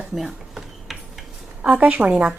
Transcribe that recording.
बातम्या. आकाशवाणी.